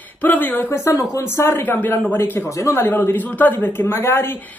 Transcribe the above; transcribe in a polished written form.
Però vi dico che quest'anno con Sarri cambieranno parecchie cose, non a livello di risultati, perché magari